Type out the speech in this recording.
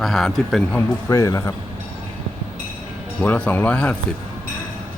อาหารที่เป็นห้องบุฟเฟ่ต์นะครับ หัวละ250